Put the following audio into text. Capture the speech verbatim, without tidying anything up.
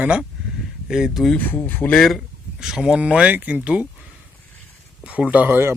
না, এই দুই ফুলের সমন্বয়ে কিন্তু ফুলটা হয়।